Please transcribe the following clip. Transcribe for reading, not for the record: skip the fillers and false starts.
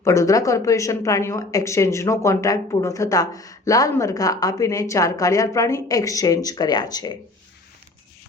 Vadodara corporation પ્રાણીઓ એક્સચેન્જનો contract પૂર્ણ થતાં લાલ મરઘા આપીને ચાર કાળિયાર પ્રાણી એક્સચેન્જ કર્યા છે.